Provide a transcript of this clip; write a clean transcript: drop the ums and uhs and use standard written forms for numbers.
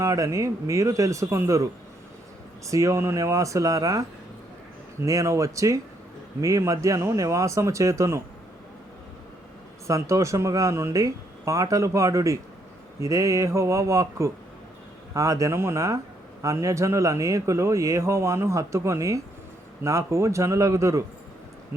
ఉన్నాడని మీరు తెలుసుకొందురు. సీయోను నివాసులారా, నేను వచ్చి మీ మధ్యను నివాసము చేతును. సంతోషముగా నుండి పాటలు పాడుడి. ఇదే యెహోవా వాక్కు. ఆ దినమున అన్యజనులనేకులు యెహోవాను హత్తుకొని నాకు జనులగుదురు.